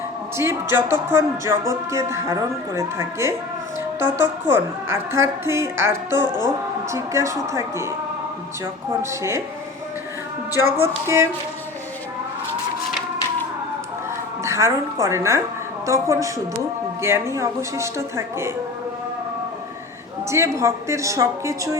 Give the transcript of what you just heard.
জীব যতক্ষণ জগৎকে ধারণ করে থাকে ততক্ষণ আর্থার্থী, আর্ত ও জিজ্ঞাসু থাকে। যখন সে জগৎকে ধারণ করে না, তখন শুধু জ্ঞানই অবশিষ্ট থাকে। যে ভক্তের সবকিছুই